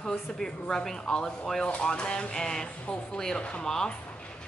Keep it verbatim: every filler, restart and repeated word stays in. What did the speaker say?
Supposed to be rubbing olive oil on them and hopefully it'll come off.